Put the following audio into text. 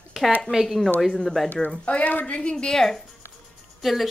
Cat making noise in the bedroom. Oh yeah, we're drinking beer. Delicious.